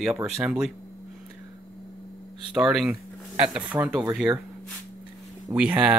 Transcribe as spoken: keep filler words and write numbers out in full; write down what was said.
The upper assembly. Starting at the front over here, we have